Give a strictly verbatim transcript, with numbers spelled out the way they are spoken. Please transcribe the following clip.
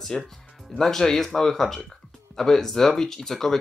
Jednakże jest mały haczyk. Aby zrobić i cokolwiek